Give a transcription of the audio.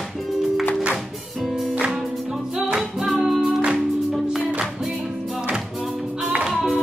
I've gone so far, watching the leaves fall from our.